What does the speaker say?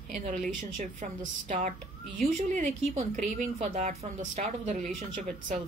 in a relationship from the start. Usually they keep on craving for that from the start of the relationship itself.